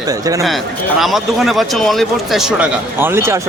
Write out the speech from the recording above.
যেখানে হ্যাঁ, আর আমার দোকানে পাচ্ছেন অনলি ফর 400 টাকা। অনলি 400।